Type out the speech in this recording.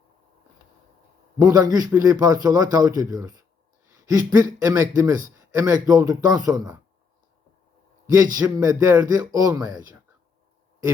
Buradan Güç Birliği Partisi olarak taahhüt ediyoruz. Hiçbir emeklimiz emekli olduktan sonra geçinme derdi olmayacak.